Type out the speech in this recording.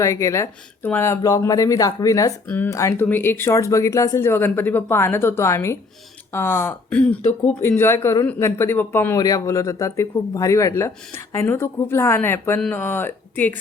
केलं आहे. तुम्हाला ब्लॉगमध्ये मी दाखवीनच. आणि तुम्ही एक शॉर्ट्स बघितला असेल, जेव्हा गणपती बाप्पा आणत होतो आम्ही, तो खूप एन्जॉय करून गणपती बाप्पा मोरया बोलत होता. ते खूप भारी वाटलं. I know तो खूप लहान आहे, पण ती.